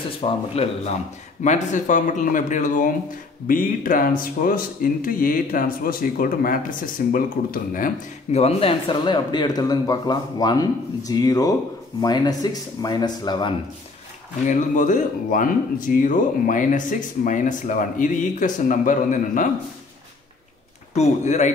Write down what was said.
ஃபார்மெட்டில் எழுதலாம். மேட்ரிசஸ் ஃபார்மெட்டில் நம்ம எப்படி எழுதுவோம்? B transpose into A transpose equal to matrices symbol கொடுத்துருங்க. இங்கே வந்த ஆன்சரெல்லாம் அப்படியே எடுத்து எழுதுங்க பார்க்கலாம். 1 0 -6 -11. அங்கே எழுதும்போது 1 0 -6 -11. இது ஈக்குவேஷன் நம்பர் வந்து என்னென்னா 2. இது ரைட்.